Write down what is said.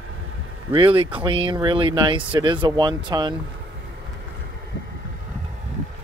Really clean, really nice. It is a 1-ton.